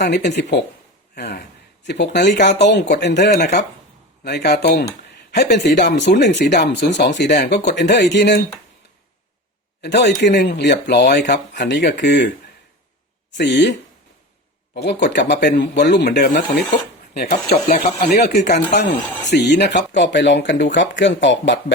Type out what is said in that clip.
ตั้งนี้เป็น 16 16 นาฬิกาตรงกด enter นะครับ นาฬิกาตรงให้เป็นสีดำ01 สีดำ02 สีแดงก็กด enter อีกทีนึง enter อีกทีนึงเรียบร้อยครับ อันนี้ก็คือ สี ผมก็กดกลับมาเป็น volume เหมือนเดิมนะตรงนี้ปุ๊บเนี่ยครับจบแล้วครับ อันนี้ก็คือการตั้งสีนะครับ ก็ไปลองกันดูครับ เครื่องตอกบัตร